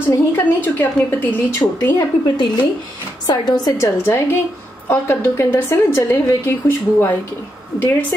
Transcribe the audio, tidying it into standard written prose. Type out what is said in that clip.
नहीं करनी, चूँकि अपनी पतीली छोटी है, अपनी पतीली साइडों से जल जाएगी और कद्दू के अंदर से ना जले हुए की खुशबू आएगी। 1.5 से